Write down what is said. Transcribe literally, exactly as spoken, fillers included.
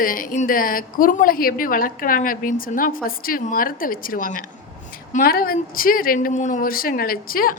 இந்த குறுமிளகு எப்படி வளர்க்குறாங்க அப்படின்னு சொன்னால், ஃபஸ்ட்டு மரத்தை வச்சுருவாங்க. மரம் வச்சு ரெண்டு மூணு வருஷம் கழிச்சு.